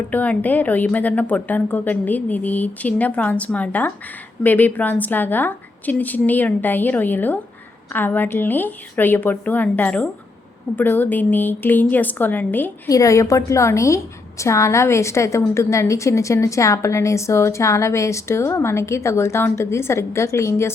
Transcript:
పొట్టు అంటే రొయ్య మీద ఉన్న పొట్టు అనుకోకండి, ఇది చిన్న ప్రాన్స్ మాట. బేబీ ప్రాన్స్ లాగా చిన్న చిన్నవి ఉంటాయి రొయ్యలు, వాటిని రొయ్య పొట్టు అంటారు. ఇప్పుడు దీన్ని క్లీన్ చేసుకోవాలండి. ఈ రొయ్య పొట్టులోని చాలా వేస్ట్ అయితే ఉంటుందండి. చిన్న చిన్న చేపలు అనేసో చాలా వేస్ట్ మనకి తగులుతూ ఉంటుంది. సరిగ్గా క్లీన్.